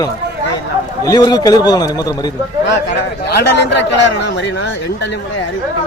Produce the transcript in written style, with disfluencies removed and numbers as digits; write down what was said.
ಎಲ್ಲಿವರೆಗೂ ಕೇಳಿರ್ಬೋದಣ್ಣ ನಿಮ್ಮ ಹತ್ರ ಮರಿದು? ಎರಡಲ್ಲಿಂದ ಕೇಳಾರಣ ಮರಿನ, ಎಂಟಲ್ಲಿ ಮರ ಯಾರಿಗೂ.